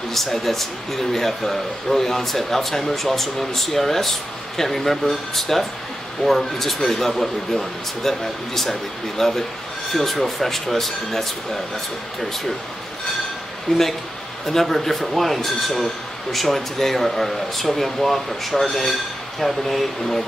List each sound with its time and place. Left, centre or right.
0.1 s a man's voice: centre
13.7 s speech: left
14.4 s speech: centre